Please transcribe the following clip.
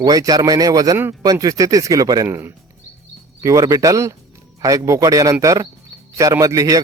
वय 4 महिने, वजन 25 ते 30 किलोपर्यंत. प्युअर बिटल हा एक बोकड. यानंतर चार मधली ही एक.